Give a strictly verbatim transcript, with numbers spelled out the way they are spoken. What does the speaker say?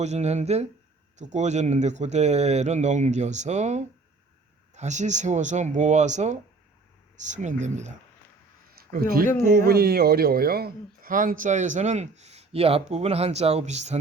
했는데 두꺼워졌는데 그대로 넘겨서 다시 세워서 모아서 쓰면 됩니다. 그게 어렵네요. 뒷부분이 어려워요. 한자에서는 이 앞부분 한자하고 비슷한.